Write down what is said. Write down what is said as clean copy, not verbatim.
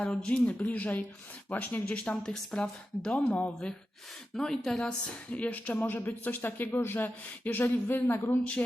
Rodziny, bliżej właśnie gdzieś tam tych spraw domowych. No i teraz jeszcze może być coś takiego, że jeżeli wy na gruncie